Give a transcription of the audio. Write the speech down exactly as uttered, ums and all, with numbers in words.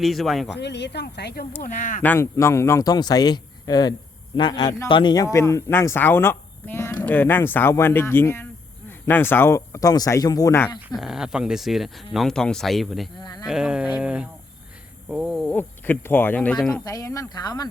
ลีสิว่าหยังก่อน ซื้อหลีท่องใสชมพู่นา นางน้องน้องท่องใสเออนางอ่าตอนนี้ยังเป็นนางสาวเนาะ แม่น เออนางสาววันเด็กหญิง แม่นอืม นางสาวท่องใสชมพูนาคอ่าฟังได้ซื้อนะน้องทองใสผู้นี้ นั่นล่ะนางท่องใสผู้เดียว โอ้ขึ้นพ่อจังไดจัง ท่องใสเห็นมันขาวมัน